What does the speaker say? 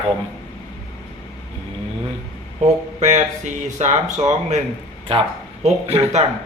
ผม 684321 ครับ หกตัวตั้ง